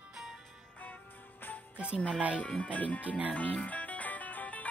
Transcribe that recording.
Kasi malayo yung palengke namin.